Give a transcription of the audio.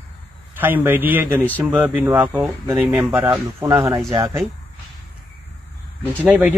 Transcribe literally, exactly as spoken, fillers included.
Time बायदियै दिनैसिमबो बे न'आखौ दिनै मेम्बारा लुफुंना होनाय जायाखै। मिथिनाय बायदि।